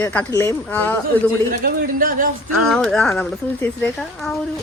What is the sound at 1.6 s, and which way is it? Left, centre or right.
Speech, right.